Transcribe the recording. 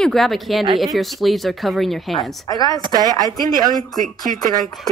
You grab a candy if your sleeves are covering your hands? I gotta say, I think the only cute thing I